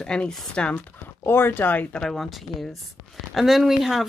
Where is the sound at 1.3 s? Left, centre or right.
Left.